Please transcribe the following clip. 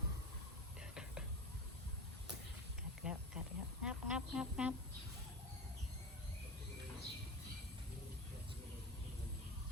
กัดแล้วกัดแล้วงับงับงับงับ